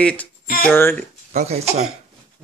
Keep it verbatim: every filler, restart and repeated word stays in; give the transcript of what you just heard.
Dirty. Okay, sorry.